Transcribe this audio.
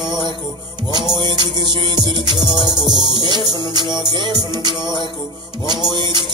One way ticket straight to the top. Oh. Came from the block, came from the block. Oh. One way ticket.